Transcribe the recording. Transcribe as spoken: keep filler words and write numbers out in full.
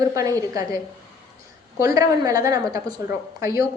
விற்பனை இருக்காது. கொல்றவன் மேலே தான் நம்ம தப்பு சொல்கிறோம். ஐயோ.